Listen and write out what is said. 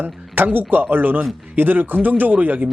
당국과 언론은 이들을 긍정적으로 여기며.